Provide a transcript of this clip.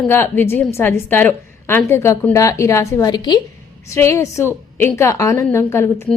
విజయం సాధిస్తారు. అంతేకాకుండా ఈ రాశి వారికి శ్రేయస్సు ఇంకా ఆనందం కలుగుతుంది.